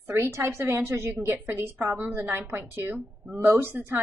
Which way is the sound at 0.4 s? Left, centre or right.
Right.